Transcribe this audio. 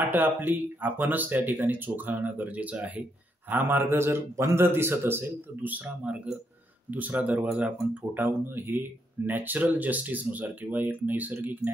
वाट आपली आपणच त्या ठिकाणी चोखाळणं गरजेचं आहे. हा मार्ग जर बंद दिसत असेल तर दुसरा मार्ग, दुसरा दरवाजा आपण ठोठावणं हे नॅचरल जस्टिसनुसार किंवा एक नैसर्गिक.